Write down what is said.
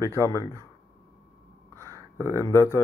Becoming. And that I